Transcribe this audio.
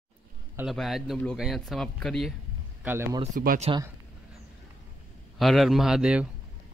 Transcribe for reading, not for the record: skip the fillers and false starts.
હાલો ભાઈ, આજનો બ્લોગ અહીંયા જ સમાપ્ત કરીએ. કાલે મળશું પાછા. હર હર મહાદેવ.